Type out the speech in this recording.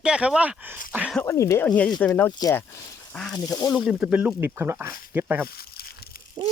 แก่ครับว่า วันนี้เด้วันนี้อยู่จะเป็นเน่าแก่ นี่ครับโอ้ลูกดิบจะเป็นลูกดิบครับเนาะเก็บไปครับ